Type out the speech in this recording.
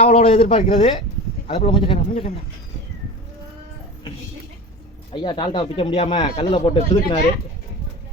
அவளோட எதிர்பார்க்கிறது. அது போல கொஞ்சம் கேமரா, கொஞ்சம் கேமரா. ஐயா டால்டா பிக்க முடியாம கல்லில் போட்டு பிதுக்குனாரு.